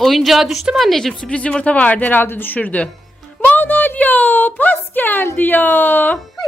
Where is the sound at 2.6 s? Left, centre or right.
Left.